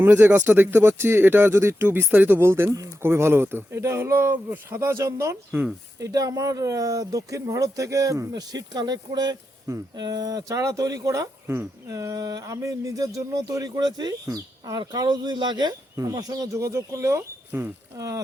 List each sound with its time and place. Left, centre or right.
0.0 s speech: right
6.0 s speech: right
8.3 s speech: right
11.4 s speech: right
11.9 s speech: right
14.8 s speech: right
16.0 s speech: right